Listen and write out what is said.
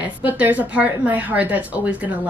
But there's a part in my heart that's always gonna love